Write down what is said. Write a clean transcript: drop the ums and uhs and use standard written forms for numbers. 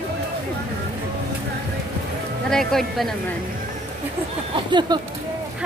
Na-record pa naman. Ano?